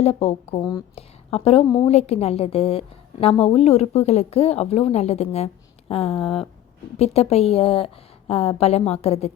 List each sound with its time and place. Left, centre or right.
0.0 s speech: left